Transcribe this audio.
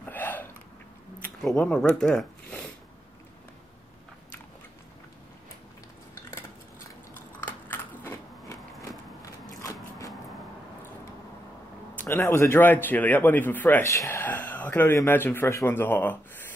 But why am I red there? And that was a dried chili, that wasn't even fresh. I can only imagine fresh ones are hotter.